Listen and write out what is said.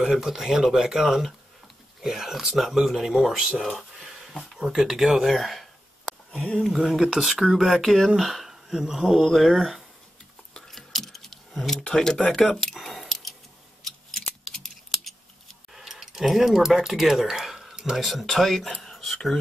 Go ahead and put the handle back on. Yeah, that's not moving anymore, so we're good to go there. And go ahead and get the screw back in the hole there. And we'll tighten it back up. And we're back together. Nice and tight. Screws.